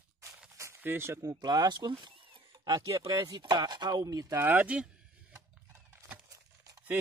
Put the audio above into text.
Fecha com o plástico. Aqui é para evitar a umidade.